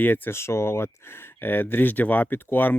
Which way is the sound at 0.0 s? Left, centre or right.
Left.